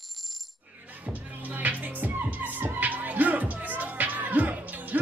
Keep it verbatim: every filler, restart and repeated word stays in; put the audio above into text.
Yeah. Yeah.